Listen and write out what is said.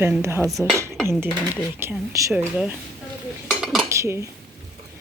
Ben de hazır indirimdeyken şöyle 2.